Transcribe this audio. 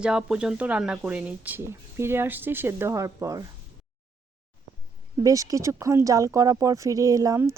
যাওয়া পর্যন্ত রান্না করে নিচ্ছি। ফিরে আসছি সেদ্ধ হওয়ার পর। বেশ কিছুক্ষণ জাল করার পর ফিরে এলাম।